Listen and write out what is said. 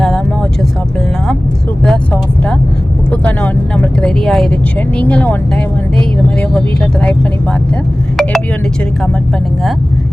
தாராளமாக வச்சு சாப்பிட்லாம். சூப்பராக சாஃப்டாக உப்புக்கணம் வந்து நம்மளுக்கு ரெடி ஆயிடுச்சு. நீங்களும் ஒன் டைம் வந்து இது மாதிரி உங்கள் வீட்டில் ட்ரை பண்ணி பார்த்து எப்படி வந்துச்சுன்னு கமெண்ட் பண்ணுங்கள்.